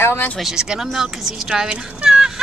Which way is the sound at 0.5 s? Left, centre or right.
Centre.